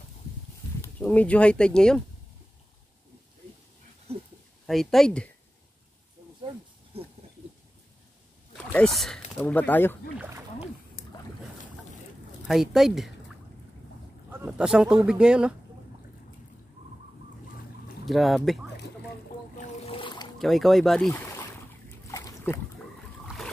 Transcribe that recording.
So medyo high tide ngayon. High tide. Guys, pababa tayo. High tide. Mataas ang tubig ngayon, no? Grabe. Kaway-kaway, buddy.